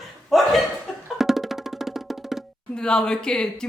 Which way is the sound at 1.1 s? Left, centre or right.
Centre.